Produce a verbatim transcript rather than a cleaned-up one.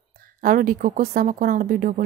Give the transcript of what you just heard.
Lalu dikukus selama kurang lebih dua puluh.